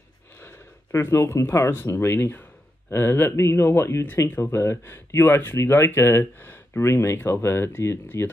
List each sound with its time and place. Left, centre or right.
0.4 s speech: left